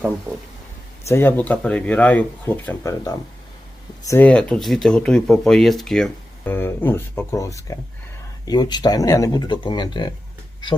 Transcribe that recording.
Компот. Це яблука перебираю, хлопцям передам. Це тут звідти готую по поїздки, ну, з Покровська. І от читаю, ну, я не буду документи. Що